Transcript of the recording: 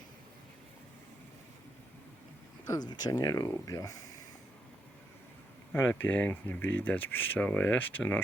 Zazwyczaj nie lubią. Ale pięknie widać pszczoły jeszcze. No.